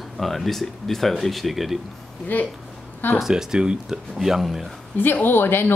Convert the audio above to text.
This type of age they get it. Is it? Because they are still young. Yeah. Is it old then no?